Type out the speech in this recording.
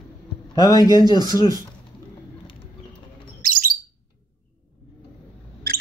Hemen gelince ısırır.